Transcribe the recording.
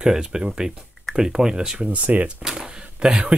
Could, but it would be pretty pointless. You wouldn't see it. There we